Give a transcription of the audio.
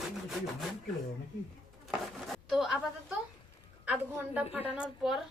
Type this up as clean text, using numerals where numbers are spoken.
তো আপাতত আধ ঘন্টা ফাটানোর পর।